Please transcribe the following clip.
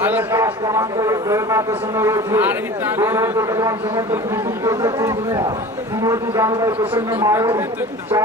तास क्रमांक 1 भैरवनाथ प्रसन्न रोठे, 2 वरती पहलवान समर्थ नितीन केसर चिंचण्या, 3 वरती जानुबाई प्रसन्न माळवडी.